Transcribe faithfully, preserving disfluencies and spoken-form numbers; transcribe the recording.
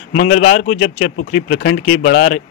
मंगलवार को जब चरपोखरी प्रखंड के बड़ा।